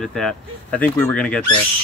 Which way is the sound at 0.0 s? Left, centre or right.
Centre.